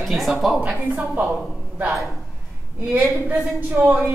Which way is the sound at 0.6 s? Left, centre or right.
Right.